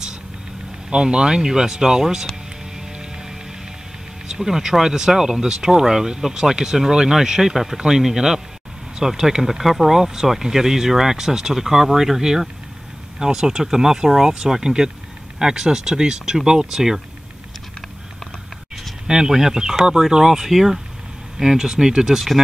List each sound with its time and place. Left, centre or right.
0.8 s speech: right
4.3 s speech: centre
19.0 s speech: centre